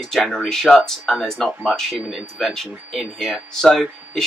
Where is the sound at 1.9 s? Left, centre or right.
Centre.